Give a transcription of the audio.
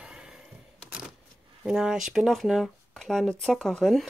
Na, ich bin auch eine kleine Zockerin.